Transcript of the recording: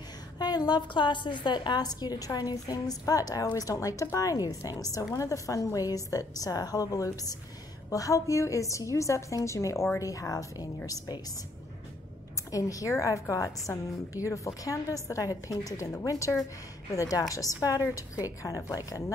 I love classes that ask you to try new things, but I always don't like to buy new things. So one of the fun ways that Hullabaloops will help you is to use up things you may already have in your space. In here, I've got some beautiful canvas that I had painted in the winter with a dash of spatter to create kind of like a